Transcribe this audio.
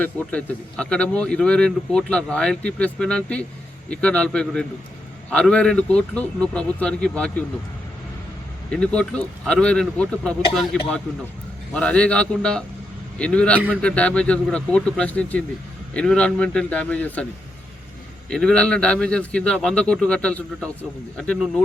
కోట్లు అవుతుంది. అక్కడేమో 22 కోట్ల royalty plus penalty, ఇక్కడ 42, 62 కోట్లు నువ్వు ప్రభుత్వానికి బాకీ ఉన్నావు. ఎన్ని కోట్లు? 62 కోట్లు ప్రభుత్వానికి బాకీ ఉన్నావు. మరి అదే కాకుండా ఎన్విరాన్మెంటల్ డ్యామేజెస్ కూడా కోర్టు ప్రశ్నించింది, ఎన్విరాన్మెంటల్ డ్యామేజెస్ అని. ఎన్విరాన్మెంటల్ డ్యామేజెస్ కింద 100 కోట్లు కట్టాల్సి అవసరం ఉంది. అంటే నువ్వు